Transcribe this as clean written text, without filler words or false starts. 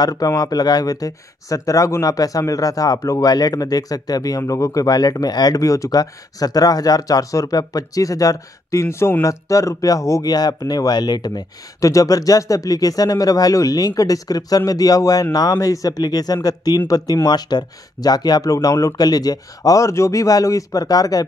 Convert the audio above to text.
रुपया वहाँ पे लगाए हुए थे, 17 गुना पैसा मिल रहा था। आप लोग वॉलेट में देख सकते हैं, अभी हम लोगों के वॉलेट में ऐड भी हो चुका 17,400 रुपया, 25,369 रुपया हो गया है अपने वॉलेट में। तो ज़बरदस्त एप्लीकेशन है मेरे भाई लोग, लिंक डिस्क्रिप्शन में दिया हुआ है। नाम है इस एप्लीकेशन का तीन पत्ती मास्टर, जाके आप लोग डाउनलोड कर लीजिए। और जो भी भाई लोग इस प्रकार का।